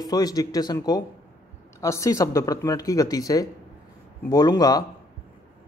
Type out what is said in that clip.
दोस्तों, इस डिक्टेशन को 80 शब्द प्रति मिनट की गति से बोलूँगा।